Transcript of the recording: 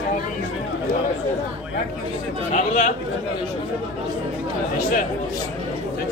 Ha burada. İşte.